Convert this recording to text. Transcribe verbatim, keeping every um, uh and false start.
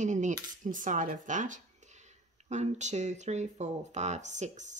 In the inside of that. One, two, three, four, five, six,